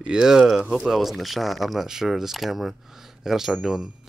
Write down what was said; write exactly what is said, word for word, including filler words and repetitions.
Yeah, hopefully I was in the shot. I'm not sure. This camera, I gotta start doing